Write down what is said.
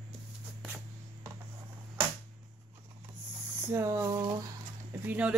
So if you notice,